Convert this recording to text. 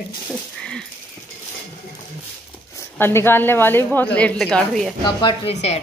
और निकालने वाली बहुत लेट निकाल रही है। कपट सेट।